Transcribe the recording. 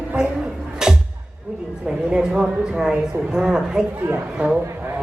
เป็น ผู้หญิงสมัยนี้เนี่ยชอบผู้ชายสุภาพให้เกียรติเขา